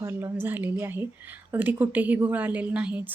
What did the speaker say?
लावून झालेली आहे. अगदी कुठेही घोळ आलेला नाही.